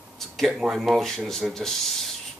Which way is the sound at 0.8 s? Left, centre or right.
Centre.